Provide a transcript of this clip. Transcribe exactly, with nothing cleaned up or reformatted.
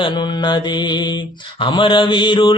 నున్నది. అమరవీరుల.